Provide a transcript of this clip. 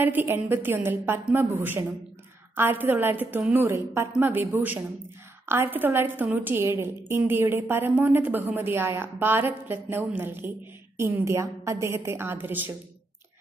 1981-ൽ പത്മഭൂഷണും 1990-ൽ പത്മവിഭൂഷണും 1997-ൽ ഇന്ത്യയുടെ പരമോന്നത ബഹുമതിയായ ഭാരത് രത്നവും നൽകി ഇന്ത്യ അദ്ദേഹത്തെ ആദരിച്ചു.